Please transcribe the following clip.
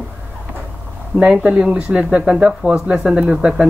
ನೈನ್ತಲ್ಲಿ ಇಂಗ್ಲೀಷಲ್ಲಿರ್ತಕ್ಕಂಥ first ಲೆಸನ್ದಲ್ಲಿರ್ತಕ್ಕಂಥ.